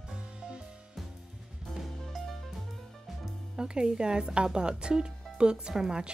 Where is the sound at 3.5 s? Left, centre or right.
Right.